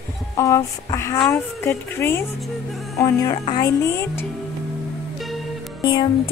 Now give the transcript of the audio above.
of a half cut crease on your eyelid. I am